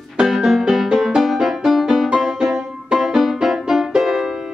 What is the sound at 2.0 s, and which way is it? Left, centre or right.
Music, centre.